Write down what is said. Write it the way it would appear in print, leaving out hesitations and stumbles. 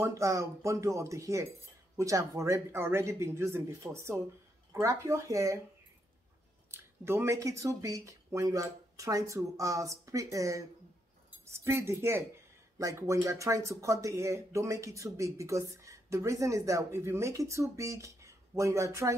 Bundle of the hair, which I've already been using before. So grab your hair. Don't make it too big when you are trying to split the hair. Like when you are trying to cut the hair, don't make it too big, because the reason is that if you make it too big, when you are trying